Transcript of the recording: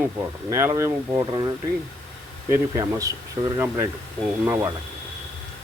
Powder, నేలవేము powder అనేది very famous sugar complaint ఉన్న వాళ్ళకి.